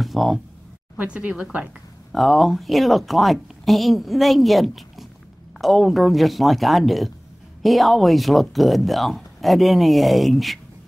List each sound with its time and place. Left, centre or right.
0.0 s a sound: centre
0.9 s speech: centre
2.1 s speech: centre